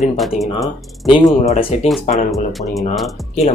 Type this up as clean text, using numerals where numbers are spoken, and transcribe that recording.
அப்படின்னு பார்த்தீங்கன்னா, நீங்கள் உங்களோட செட்டிங்ஸ் பேனலுக்குள்ளே போனீங்கன்னா கீழே